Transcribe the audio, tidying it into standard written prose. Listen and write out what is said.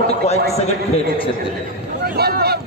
কয়েক সেকেন্ড খেয়ে নিচ্ছেন তিনি।